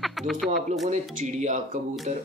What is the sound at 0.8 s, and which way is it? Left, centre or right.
A man's voice, right.